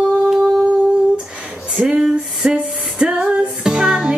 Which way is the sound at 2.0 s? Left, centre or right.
Centre.